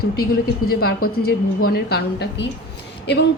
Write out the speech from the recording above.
ত্রুটিগুলোকে খুঁজে বার করছেন যে মুভ অনের কারণটা কী এবং।